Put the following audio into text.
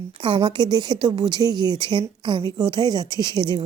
আমাকে দেখে তো বুঝেই গিয়েছেন আমি কোথায় যাচ্ছি সেজে।